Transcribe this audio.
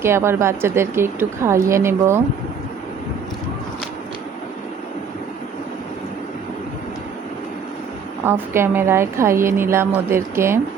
আবার বাচ্চাদেরকে একটু খাইয়ে নেব। অফ ক্যামেরায় খাইয়ে নিলাম ওদেরকে।